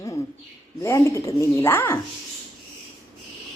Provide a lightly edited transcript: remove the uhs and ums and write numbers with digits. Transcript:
விளையாண்டுக்கிட்டு இருந்தீங்களா?